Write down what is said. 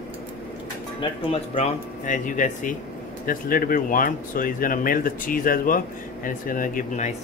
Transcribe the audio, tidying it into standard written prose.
Not too much brown, as you guys see, just a little bit warm, so it's gonna melt the cheese as well, and it's gonna give nice.